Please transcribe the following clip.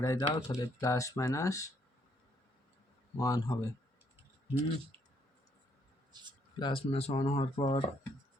দাও, তাহলে plus minus one হবে। Plus minus one হওয়ার পর।